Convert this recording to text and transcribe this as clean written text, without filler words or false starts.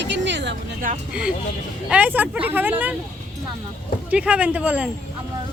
নিয়ে যাবো না, যাও। এই চটপটি খাবেন না? না না। কি খাবেন তো বলেন? আমার।